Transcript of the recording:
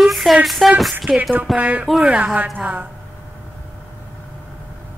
सरसब्ज़ खेतों पर उड़ रहा था।